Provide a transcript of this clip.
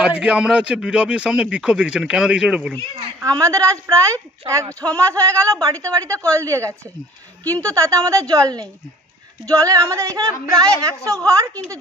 আজকে আমরা হচ্ছে বিডিও অফিসের সামনে বিক্ষোভ দেখেছেন, কেন দেখেছেন ওটা বলুন। আমাদের আজ প্রায় 6 মাস হয়ে গেল বাড়িতে বাড়িতে কল দিয়ে গেছে, কিন্তু তাতে আমাদের জল নেই। জলের আমাদের এখানে প্রায় 100 ঘর, কিন্তু।